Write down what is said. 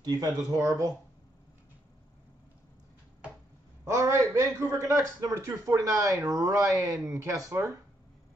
Defense was horrible. All right, Vancouver Canucks, number 249, Ryan Kesler.